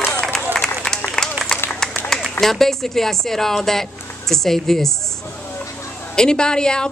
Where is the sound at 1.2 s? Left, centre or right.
Centre.